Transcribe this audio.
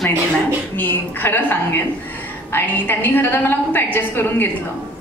नाही दिला, मी खरं सांगेन. आणि त्यांनी खरं तर मला खूप ॲडजस्ट करून घेतलं.